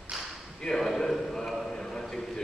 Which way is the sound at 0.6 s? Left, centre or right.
Centre.